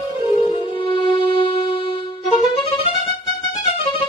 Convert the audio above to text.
(no speech)